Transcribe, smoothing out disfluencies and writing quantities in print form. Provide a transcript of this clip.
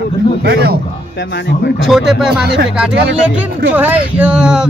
पैमाने पर, छोटे पैमाने पे काटेगा, लेकिन जो है।